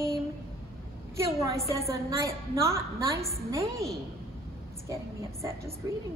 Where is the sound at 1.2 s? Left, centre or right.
Centre.